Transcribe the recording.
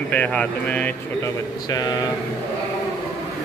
पे हाथ में छोटा बच्चा।